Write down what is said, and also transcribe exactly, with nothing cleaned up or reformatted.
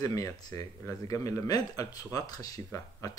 זה מייצג, אלא זה גם מלמד על צורת חשיבה.